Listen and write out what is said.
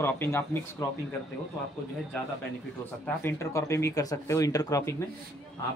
Cropping, आप mix cropping करते हो तो आपको जो है ज़्यादा बेनिफिट हो सकता है। आप इंटर क्रॉपिंग भी कर सकते हो। इंटर क्रॉपिंग में आप